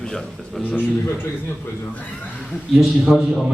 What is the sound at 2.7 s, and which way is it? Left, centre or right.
Speech, centre.